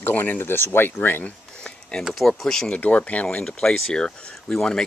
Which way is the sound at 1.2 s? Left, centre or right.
Left.